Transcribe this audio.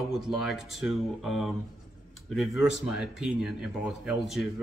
I would like to reverse my opinion about LG.